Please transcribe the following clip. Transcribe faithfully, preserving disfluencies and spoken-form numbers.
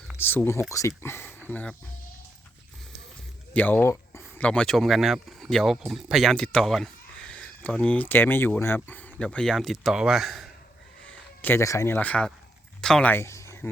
สูงหกสิบนะครับ เดี๋ยวเรามาชมกันนะครับ เดี๋ยวผมพยายามติดต่อก่อน ตอนนี้แกไม่อยู่นะครับ เดี๋ยวพยายามติดต่อว่า แกจะขายในราคาเท่าไหร่